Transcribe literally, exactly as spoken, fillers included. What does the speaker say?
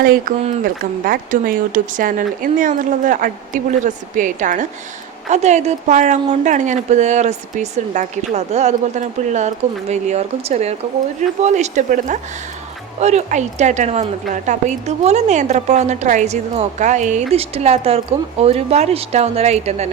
അലൈക്കും, welcome back to my YouTube channel. ഇന്ന് ഞാൻ വന്നിട്ടുള്ളത് അടിപൊളി റെസിപ്പി ആയിട്ടാണ്. അതായത് പഴം കൊണ്ടാണ് ഞാനിപ്പോൾ ഇത് റെസിപ്പീസ് ഉണ്ടാക്കിയിട്ടുള്ളത്. അതുപോലെ തന്നെ പിള്ളേർക്കും വലിയവർക്കും ചെറിയവർക്കൊക്കെ ഒരുപോലെ ഇഷ്ടപ്പെടുന്ന ഒരു ഐറ്റമായിട്ടാണ് വന്നിട്ടുള്ളത് കേട്ടോ. അപ്പോൾ ഇതുപോലെ നേന്ത്രപ്പഴം ഒന്ന് ട്രൈ ചെയ്ത് നോക്കുക. ഏത് ഇഷ്ടമില്ലാത്തവർക്കും ഒരുപാട് ഇഷ്ടമാവുന്ന ഒരു ഐറ്റം തന്നെ.